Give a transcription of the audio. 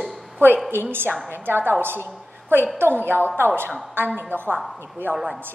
会影响人家道心，会动摇道场安宁的话，你不要乱讲。